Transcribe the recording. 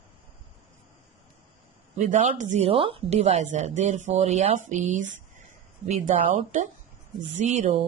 Without zero divisor. Therefore, f is without zero.